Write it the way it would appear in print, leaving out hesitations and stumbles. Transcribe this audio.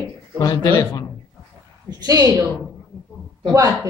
Con el teléfono. 0, 4.